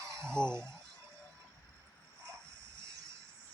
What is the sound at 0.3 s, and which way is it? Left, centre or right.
Speech, centre.